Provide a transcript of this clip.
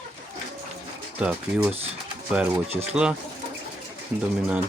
Так, і ось 1 числа домінант.